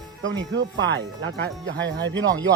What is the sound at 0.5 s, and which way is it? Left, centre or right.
Speech, right.